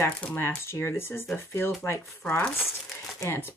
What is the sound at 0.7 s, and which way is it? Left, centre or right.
Speech, left.